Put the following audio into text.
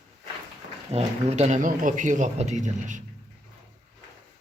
Ha, buradan hemen kapıyı kapatıydılar.